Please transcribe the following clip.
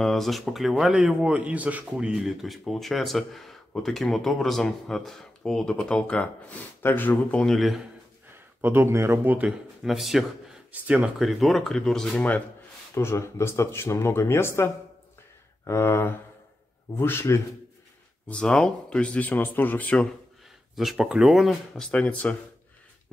Зашпаклевали его и зашкурили. То есть получается вот таким вот образом от пола до потолка. Также выполнили подобные работы на всех стенах коридора. Коридор занимает тоже достаточно много места. Вышли в зал. То есть здесь у нас тоже все зашпаклевано. Останется